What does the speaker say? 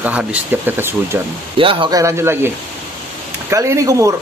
Keberkahan di setiap tetes hujan. Ya, oke, lanjut lagi. Kali ini gue mau